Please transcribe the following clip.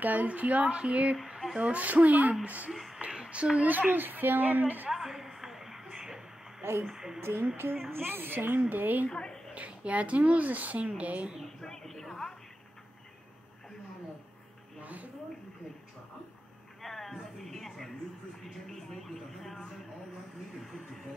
Guys, do y'all hear those slams? So this was filmed, I think it was the same day. Yeah, I think it was the same day. You had a Labrador who could draw? Nothing beats our new crispy tenders made with 100% all white meat and cooked to